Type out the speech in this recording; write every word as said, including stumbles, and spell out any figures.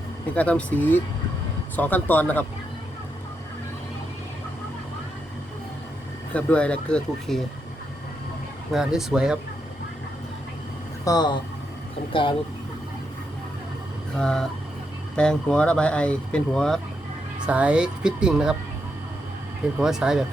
เป็นการทำสี สองขั้นตอนนะครับ เคลือบด้วยแลกเกอร์ ทู เค งานที่สวยครับ ก็ทำการ แปลงหัวระบายไอเป็นหัว สาย fitting นะครับ เป็นหัวสายแบบ